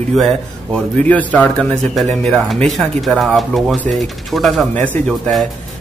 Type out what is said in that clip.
Video है। और video start करने से पहले मेरा हमेशा की तरह आप लोगों से एक छोटा सा मैसेज होता है।